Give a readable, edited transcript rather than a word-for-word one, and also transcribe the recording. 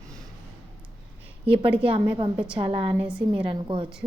ఇప్పటికీ అమ్మే పంపించాలా అనేసి మీరు అనుకోవచ్చు.